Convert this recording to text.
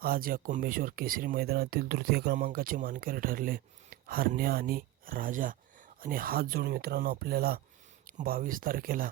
आज या कुंभेश्वर केसरी मैदानातील तृतीय क्रमांकाचे मानकरी ठरले हरण्या आणि राजा. आणि हाच जोड मित्रांनो आपल्याला 22 तारखेला.